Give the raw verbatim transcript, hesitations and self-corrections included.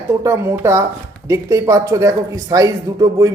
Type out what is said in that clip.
এতটা মোটা, দেখতেই পাচ্ছ, দেখো কি সাইজ দুটো বই।